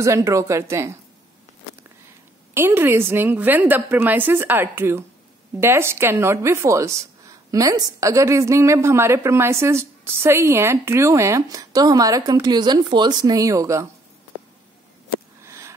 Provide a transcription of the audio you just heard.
Draw करते हैं। In reasoning when the premises are true, dash can not be false. Means अगर reasoning में हमारे प्रीमाइसेस सही हैं, ट्रू हैं, तो हमारा कंक्लूजन फॉल्स नहीं होगा।